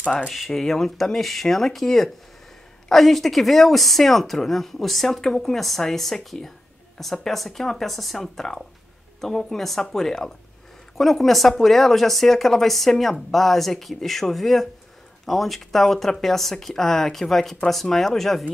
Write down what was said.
Achei aonde tá mexendo aqui. A gente tem que ver o centro, né? O centro que eu vou começar é esse aqui. Essa peça aqui é uma peça central. Então vou começar por ela. Quando eu começar por ela, eu já sei que ela vai ser a minha base aqui. Deixa eu ver aonde que tá a outra peça que vai aqui próxima a ela. Eu já vi.